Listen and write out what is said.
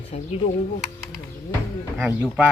อยู่ดงบ่ ให้อยู่ป่า